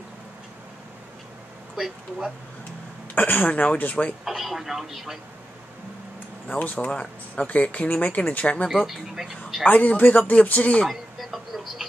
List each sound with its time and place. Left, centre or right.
1.8 s speech: centre
3.2 s speech: left
4.2 s speech: centre
6.5 s speech: left
8.6 s speech: centre
9.7 s speech: left
10.9 s a sound: centre